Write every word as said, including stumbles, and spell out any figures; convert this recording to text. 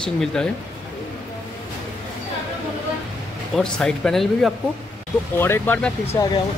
मिलता है और साइड पैनल में भी आपको। तो और एक बार मैं फिर से आ गया हूँ।